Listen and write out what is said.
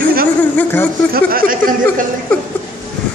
ครับ ครับ อาการเดียวกันเลยครับ